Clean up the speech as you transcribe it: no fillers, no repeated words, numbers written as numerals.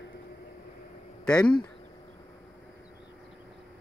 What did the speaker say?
Denn.